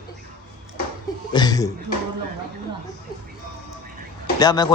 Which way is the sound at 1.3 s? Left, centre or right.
Centre.